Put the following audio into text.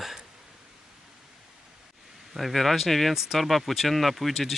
Najwyraźniej więc torba płócienna pójdzie